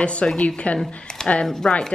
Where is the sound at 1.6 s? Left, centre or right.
Left.